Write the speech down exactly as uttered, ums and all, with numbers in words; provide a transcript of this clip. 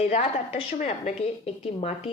রাত আটটার সময় আপনাকে একটি মাটি।